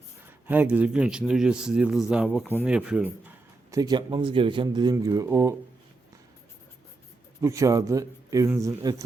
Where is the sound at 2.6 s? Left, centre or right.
Centre.